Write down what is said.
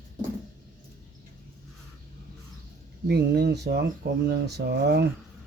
วิ่ง12กลม12